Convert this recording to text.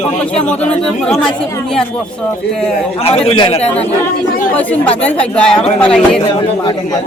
কইছে মদনের ফরম আইছে শুনি আর গছ আমাদের কইছেন বাদে পাইবা আর পারাইয়ে।